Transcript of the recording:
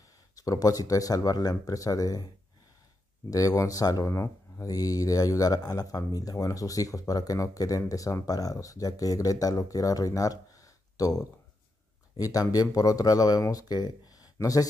Su propósito es salvar la empresa de Gonzalo, ¿no? Y de ayudar a la familia, bueno, a sus hijos, para que no queden desamparados, ya que Greta lo quiere arruinar todo. Y también por otro lado vemos que, no sé.